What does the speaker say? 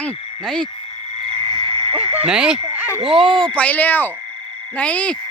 ไหน ไหน โอ้ ไปแล้ว ไหน